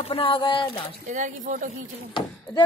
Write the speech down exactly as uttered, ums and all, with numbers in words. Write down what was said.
अपना आ गया लास्ट। इधर की फोटो खींच लो।